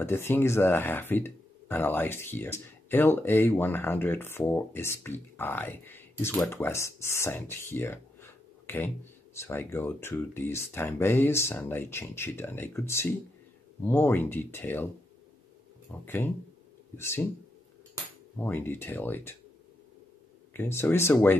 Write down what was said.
But the thing is that I have it analyzed here. LA104 SPI is what was sent here. Okay, so I go to this time base and I change it, and I could see more in detail. Okay, you see more in detail it. Okay, so it's a way.